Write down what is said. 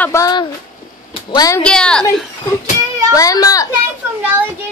Let him get up. Let him up. From Dollar.